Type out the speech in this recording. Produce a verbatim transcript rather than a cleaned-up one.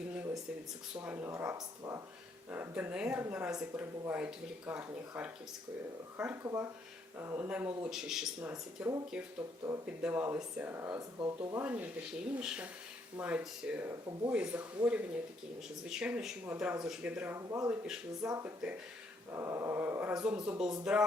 Звільнилися від сексуального рабства е, Д Н Р, наразі перебувають в лікарні Харківської Харкова. Е, Наймолодші шістнадцять років, тобто піддавалися зґвалтуванню і таке інше, мають е, побої, захворювання і таке інше. Звичайно, що ми одразу ж відреагували, пішли запити е, разом з облздравом.